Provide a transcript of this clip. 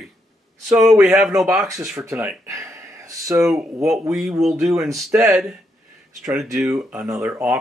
So we have no boxes for tonight. So what we will do instead is try to do another auction.